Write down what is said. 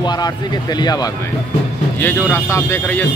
वाराणसी के तेलियाबाग में। ये जो रास्ता आप देख रही है